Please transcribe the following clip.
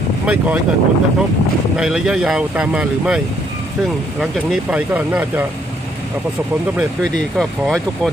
ไม่ก่อให้เกิดผลกระทบในระยะยาวตามมาหรือไม่ ซึ่งหลังจากนี้ไปก็น่าจะ ประสบผลสำเร็จด้วยดีก็ขอให้ทุกคน